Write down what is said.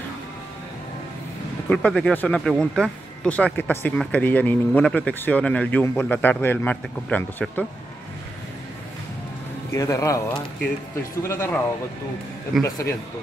Disculpa, te quiero hacer una pregunta. Tú sabes que estás sin mascarilla ni ninguna protección en el Jumbo en la tarde del martes comprando, ¿cierto? Quedé aterrado, ¿eh? Que estoy súper aterrado con tu emplazamiento.